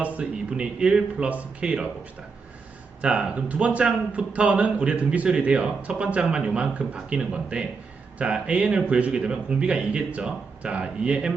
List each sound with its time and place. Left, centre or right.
0.0 s a man's voice: centre
3.0 s a man's voice: centre